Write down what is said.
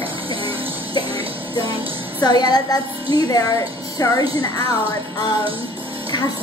So yeah, that's me there charging out. Gosh,